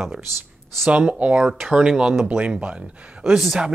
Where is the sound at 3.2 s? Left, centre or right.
Centre.